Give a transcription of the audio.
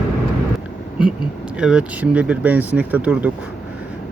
Evet, şimdi bir benzinlikte durduk.